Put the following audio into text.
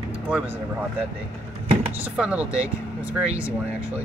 Boy, was it ever hot that day. Just a fun little dake. It was a very easy one, actually.